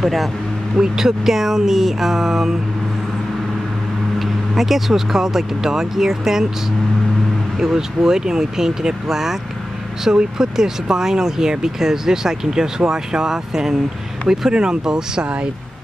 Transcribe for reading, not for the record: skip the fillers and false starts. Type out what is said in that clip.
Put up. We took down the, I guess it was called like the dog ear fence. It was wood and we painted it black. So we put this vinyl here because this I can just wash off, and we put it on both sides.